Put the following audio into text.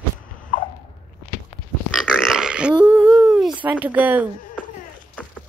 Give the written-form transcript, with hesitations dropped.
Ooh, it's fun to go.